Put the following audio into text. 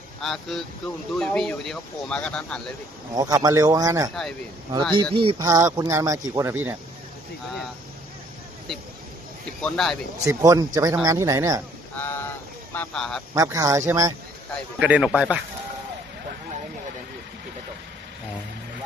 คือผมดูอยู่พี่อยู่ดีเขาโผล่มากระทันหันเลยพี่ อ๋อขับมาเร็วว่างั้นน่ะ ใช่พี่ อ๋อแล้วพี่พาคนงานมากี่คนอะพี่เนี่ย 10คนได้พี่ 10 คนจะไปทำงานที่ไหนเนี่ย มาผ่าครับ มาบคาใช่ไหม ใช่พี่ กระเด็นออกไปปะ คนข้างในไม่มีกระเด็นพี่ปิดกระจก อ๋อ